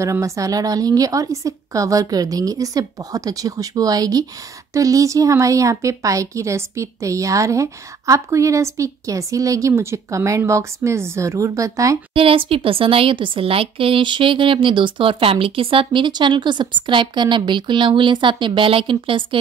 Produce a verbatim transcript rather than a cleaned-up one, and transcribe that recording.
गरम मसाला डालेंगे और इसे कवर कर देंगे, इससे बहुत अच्छी खुशबू आएगी। तो लीजिए, हमारे यहाँ पे पाई की रेसिपी तैयार है। आपको ये रेसिपी कैसी लगी मुझे कमेंट बॉक्स में ज़रूर बताएं। ये रेसिपी पसंद आई हो तो इसे लाइक करें, शेयर करें अपने दोस्तों और फैमिली के साथ। मेरे चैनल को सब्सक्राइब करना बिल्कुल ना भूलें, साथ में bell icon press करें।